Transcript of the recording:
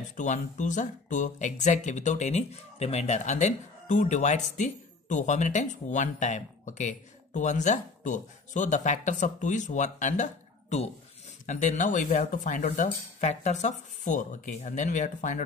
2 1 2 are 2 exactly without any remainder. And then 2 divides the 2 how many times? 1 time. Okay, 2 1s are 2. So the factors of 2 is 1 and 2. And then now we have to find out the factors of 4. Okay, and then we have to find out.